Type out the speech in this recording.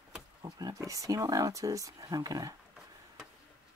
Open up these seam allowances, and I'm going to